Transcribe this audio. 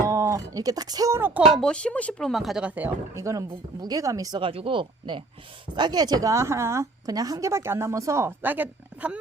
이렇게 딱 세워놓고 뭐 심으실 분만 가져가세요. 이거는 무게감이 있어가지고, 네. 싸게 제가 하나 그냥 한 개밖에 안 남아서 싸게.